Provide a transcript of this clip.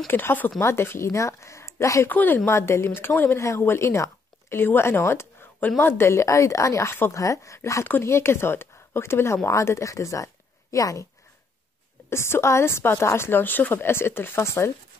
يمكن حفظ مادة في إناء، راح يكون المادة اللي متكونة منها هو الإناء اللي هو أنود، والمادة اللي أريد أني أحفظها راح تكون هي كاثود، واكتب لها معادلة اختزال. يعني السؤال 17 لو نشوفه بأسئلة الفصل.